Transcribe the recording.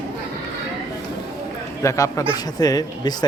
যাক, আপনাদের সাথে বিস্তারিত।